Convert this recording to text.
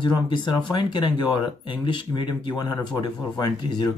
हम किस तरह फाइंड करेंगे और इंग्लिश मीडियम की 144.30।